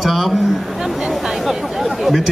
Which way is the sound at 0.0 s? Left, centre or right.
Centre.